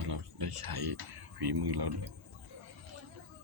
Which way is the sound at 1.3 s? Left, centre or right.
Right.